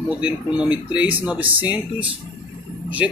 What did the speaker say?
Modelo com o nome 3900 GW.